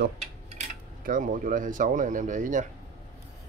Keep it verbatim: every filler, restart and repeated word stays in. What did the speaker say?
Các mỗi chỗ đây hơi xấu này anh em để ý nha.